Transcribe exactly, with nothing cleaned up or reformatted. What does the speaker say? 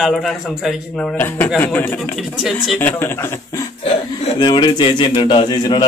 ആളോടാണ് സംസാരിക്കുന്നത്. അവിടെ മുഖം അങ്ങോട്ടേക്ക് തിരിച്ചു വെച്ചേക്കുന്നത്. ഇത് ഇവിടെ ഒരു ചേച്ചി ഉണ്ട് കേട്ടോ, ചേച്ചിനോട്.